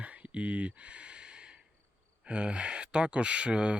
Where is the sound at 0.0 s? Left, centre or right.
Right.